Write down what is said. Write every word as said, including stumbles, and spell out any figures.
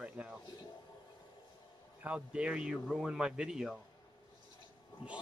Right now. How dare you ruin my video? You